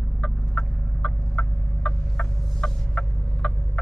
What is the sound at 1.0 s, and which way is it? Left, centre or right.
Fowl, centre.